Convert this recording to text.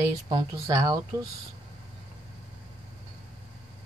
Três pontos altos.